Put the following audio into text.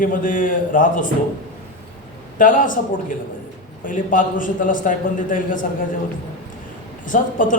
मध्ये राहत असतो, त्याला सपोर्ट केला पाहिजे. पहिले 5 वर्ष त्याला स्टायपन देता येईल का सरकारच्या वतीनं? तसाच पत्र.